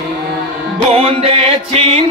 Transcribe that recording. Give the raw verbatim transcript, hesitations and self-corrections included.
बूंदे छीन।